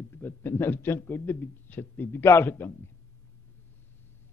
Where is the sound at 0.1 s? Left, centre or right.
Left.